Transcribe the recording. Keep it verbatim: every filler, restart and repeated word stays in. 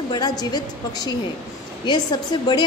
बड़ा जीवित पक्षी है। यह सबसे बड़े।